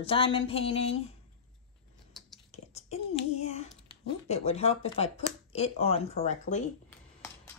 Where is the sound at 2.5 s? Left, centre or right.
Centre.